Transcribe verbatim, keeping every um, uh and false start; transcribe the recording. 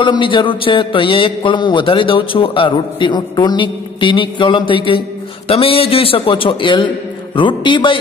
કોલમની જરૂર છે, તો અહીંયા એક કોલમ હું વધારી દઉં છું. આ રૂટ ટુની ટીની કોલમ થઈ ગઈ. તમે અહીંયા જોઈ શકો છો, L root T by.